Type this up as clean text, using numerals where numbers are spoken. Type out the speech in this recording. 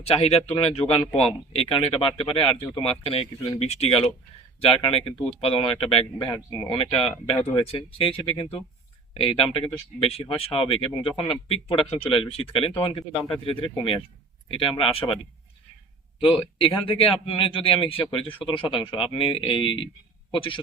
চাহিদার তুলনায় যোগান কম, এই কারণে এটা বাড়তে পারে। আর যেহেতু মাঝখানে কিছুদিন বৃষ্টি গেল, যার কারণে কিন্তু উৎপাদন অনেকটা ব্যাহত হয়েছে, সেই হিসেবে কিন্তু এই দামটা কিন্তু বেশি হয় স্বাভাবিক। এবং যখন পিক প্রোডাকশন চলে আসবে শীতকালীন, তখন কিন্তু দামটা ধীরে ধীরে কমে আসবে, এটা আমরা আশাবাদী। তো এখান থেকে আপনি যদি আমি হিসাব করি যে 17% আপনি এই 2500।